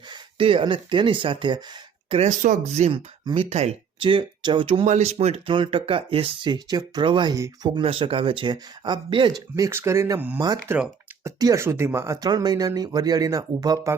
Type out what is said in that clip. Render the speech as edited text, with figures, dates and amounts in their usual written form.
તે અને તેની સાથે ક્રેસોક્ઝિમ મિથાઇલ જે 44.3% એસસી જે પ્રવાહી ફૂગનાશક આવે છે, આ બે જ મિક્સ કરીને માત્ર અત્યાર સુધીમાં આ 3 મહિનાની વરિયાળીના ઊભા પાક.